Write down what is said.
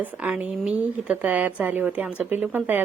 आणि मी इथं तयार झाले होते. आमचं पिल्लू पण तयार.